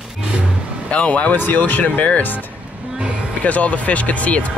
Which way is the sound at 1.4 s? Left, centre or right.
Left.